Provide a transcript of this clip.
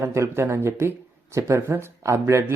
తెలుపుతానని చెప్పారు ఫ్రెండ్స్. ఆ బ్లడ్.